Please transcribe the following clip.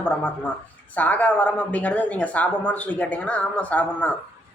பரமாத்மா. சாகா வரம் அப்படிங்கிறது நீங்கள் சாபமான்னு சொல்லி கேட்டிங்கன்னா ஆமாம் சாபம் தான்.